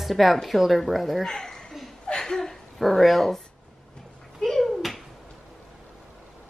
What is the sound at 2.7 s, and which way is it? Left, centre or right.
Speech, centre.